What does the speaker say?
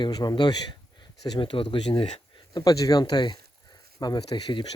Już mam dość. Jesteśmy tu od godziny no po 9. Mamy w tej chwili.